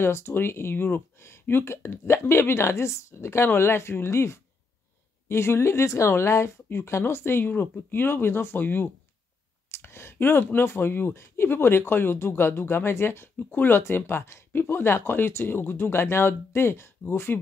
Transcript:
Your story in Europe. You can, that maybe now this the kind of life you live. If you live this kind of life, you cannot stay in Europe. Europe is not for you. Europe not for you. If people they call you Duga Duga, my dear, you cool your temper. People that call you to Duga now they go feel.